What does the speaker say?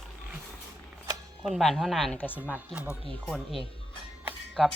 คนบ้านเฮานานี่ก็สิมักกินบ่กี่คนเอง กับ